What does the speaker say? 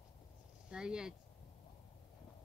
Стоять.